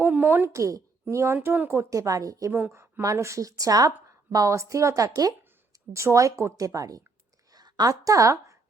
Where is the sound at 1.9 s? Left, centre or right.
Right.